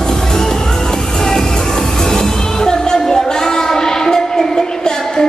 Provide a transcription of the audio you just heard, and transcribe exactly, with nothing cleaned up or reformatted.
Co to děláš? Nechci.